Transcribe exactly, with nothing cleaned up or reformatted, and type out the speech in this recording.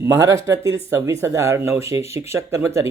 महाराष्ट्रातील सव्वीस हजार नऊशे शिक्षक कर्मचारी.